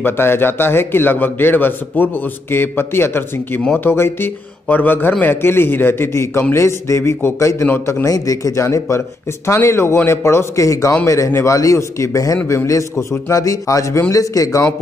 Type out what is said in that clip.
बताया जाता है कि लगभग 1.5 वर्ष पूर्व उसके पति अतर सिंह की मौत हो गई थी और वह घर में अकेली ही रहती थी। कमलेश देवी को कई दिनों तक नहीं देखे जाने पर स्थानीय लोगों ने पड़ोस के ही गांव में रहने वाली उसकी बहन विमलेश को सूचना दी। आज विमलेश के गांव